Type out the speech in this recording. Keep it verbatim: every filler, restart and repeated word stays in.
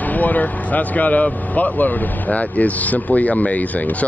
Water. That's got a buttload. That is simply amazing. So.